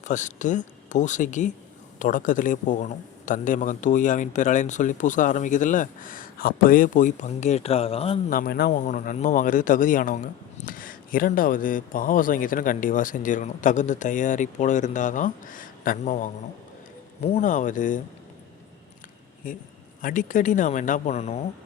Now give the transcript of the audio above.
First பூசைக்கு தொடக்கத்திலே போகணும். தந்தை மகன் தூயாவின் பேராலேன்னு சொல்லி பூச ஆரம்பிக்குதுல்ல, அப்போவே போய் பங்கேற்றாதான் நம்ம என்ன வாங்கணும், நன்மை வாங்குறதுக்கு தகுதியானவங்க. இரண்டாவது, பாவ சங்கீர்த்தனம் கண்டிப்பாக செஞ்சுருக்கணும். தகுந்த தயாரிப்போடு இருந்தால் தான் நன்மை வாங்கணும். மூணாவது, அடிக்கடி நாம் என்ன பண்ணணும்?